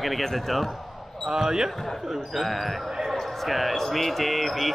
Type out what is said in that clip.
Gonna get the dub? Yeah, I feel like we could. It's me, Dave,